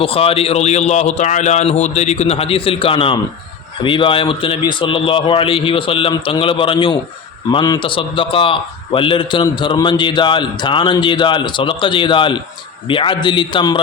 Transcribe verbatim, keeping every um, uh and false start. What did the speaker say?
ബുഖാരി റളിയല്ലാഹു തആല അൻഹു ഉദ്ധരിക്കുന്ന ഹദീസിൽ കാണാം, ഹബീബായ മുത്തുനബി സല്ലല്ലാഹു അലൈഹി വസല്ലം തങ്ങൾ പറഞ്ഞു, മൻ തസദ്ദഖ, വല്ലൊരുത്തനും ധർമ്മം ചെയ്താൽ, ദാനം ചെയ്താൽ, സദഖ ചെയ്താൽ, ബിഅദ്ലി തംറ.